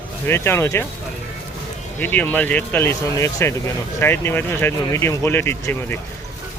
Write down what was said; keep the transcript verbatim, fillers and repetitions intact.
વેચાણો છે. મીડિયમ માલ છે, એકતાલીસો ને એકસાઠ રૂપિયાનો. સાઇઝની વાત કરીએ, સાઇઝમાં મીડિયમ ક્વોલિટી જ છે એમાંથી.